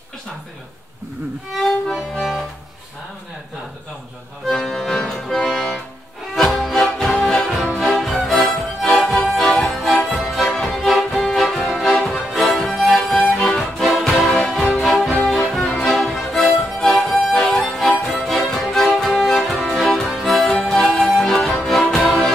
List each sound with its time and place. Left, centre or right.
1.5 s music: centre
4.5 s music: centre
8.0 s music: centre
12.9 s music: centre
13.3 s music: centre